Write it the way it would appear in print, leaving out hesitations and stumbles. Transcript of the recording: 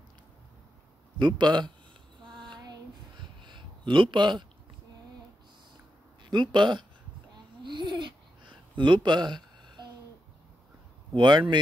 Lupa. 5. Lupa. 6. Lupa. 7. Lupa. 8. Warn me.